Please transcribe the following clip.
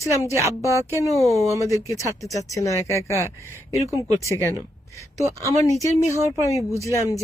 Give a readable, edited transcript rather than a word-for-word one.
যে আব্বা কেন আমাদেরকে ছাড়তে চাচ্ছে না, একা একা এরকম করছে কেন? তো আমার নিজের মেয়ে হওয়ার পর আমি বুঝলাম যে।